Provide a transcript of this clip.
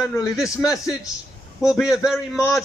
Generally, this message will be a very marginal.